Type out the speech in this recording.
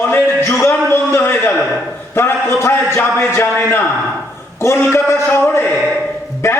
জলের যোগান বন্ধ হয়ে গেল, তারা কোথায় যাবে জানে না। কলকাতা শহরে।